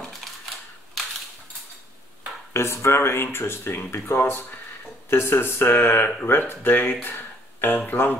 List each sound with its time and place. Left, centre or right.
2.5 s speech: left